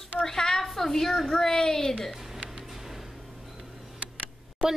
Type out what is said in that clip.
For half of your grade. But